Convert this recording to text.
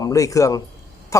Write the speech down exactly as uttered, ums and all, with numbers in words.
เลยเครื่อง